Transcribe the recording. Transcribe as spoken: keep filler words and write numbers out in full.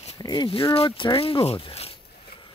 Hey, you're all tangled.